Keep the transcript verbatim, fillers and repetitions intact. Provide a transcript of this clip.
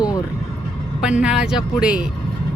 पन्हाळाच्या पुढे.